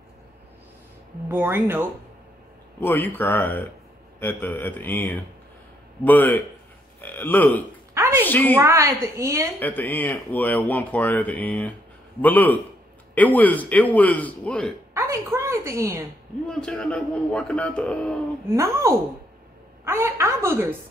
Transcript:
Boring note. Well, you cried at the end, but look, I didn't cry at the end. At the end, well, at one part at the end. But look, it was what? I didn't cry at the end. You weren't tearing up when we walking out the? No, I had eye boogers.